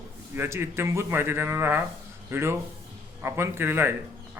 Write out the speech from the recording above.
याची इत्यंभूत माहिती देणारा हा व्हिडिओ आपण केलेला आहे.